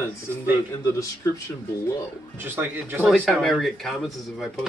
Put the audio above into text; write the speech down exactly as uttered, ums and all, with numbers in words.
In the in the description below. Just like just like The only time I ever get comments is if I post.